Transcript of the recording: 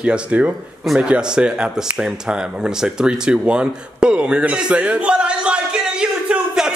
You guys do? I'm going to make you guys say it at the same time. I'm going to say 3, 2, 1, boom, you're going to say it. This is what I like in a YouTube video.